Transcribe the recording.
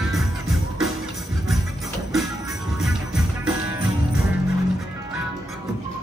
(no speech)